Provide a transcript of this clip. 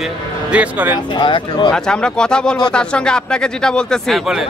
জিজ্ঞেস করেন। আচ্ছা, আমরা কথা বলবো তার সঙ্গে, আপনাকে যেটা বলতেছি। হ্যাঁ, বলেন।